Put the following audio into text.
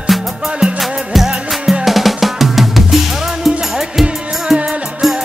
طالع ذهبها عليا، راني نحكي.